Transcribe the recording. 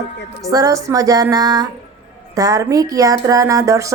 સરસ મજાના ધાર્મિક યાત્રાના દર્શન.